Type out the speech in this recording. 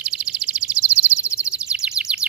(no speech)